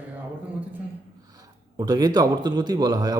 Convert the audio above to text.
আবর্তন গতির জন্য। ওটাকেই তো আবর্তন গতি বলা হয়।